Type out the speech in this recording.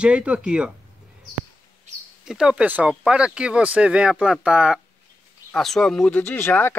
Jeito aqui, ó. Então, pessoal, para que você venha plantar a sua muda de jaca,